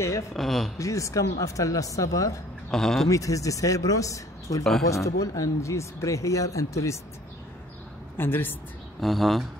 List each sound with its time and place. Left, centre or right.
0.3 s speech: centre
0.7 s speech: left
2.7 s speech: centre
3.1 s speech: left
8.2 s speech: left
9.0 s speech: centre